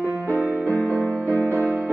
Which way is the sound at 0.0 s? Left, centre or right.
Left.